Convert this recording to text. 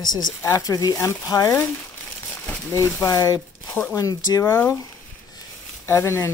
This is After the Empire, made by Portland duo Evan and